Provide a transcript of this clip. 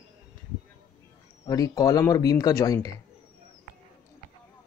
और ये कॉलम और बीम का जॉइंट है।